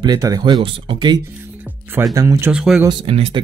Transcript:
Completa de juegos, ¿ok? Faltan muchos juegos, en este